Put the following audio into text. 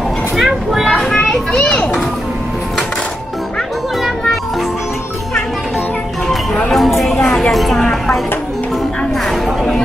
นั่งผลไม้สิ นั่งผลไม้ เดี๋ยวยงเจยาอย่าจากไปที่อาหารตัวเอง